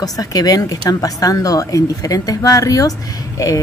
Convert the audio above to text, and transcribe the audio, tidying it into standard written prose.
Cosas que ven que están pasando en diferentes barrios.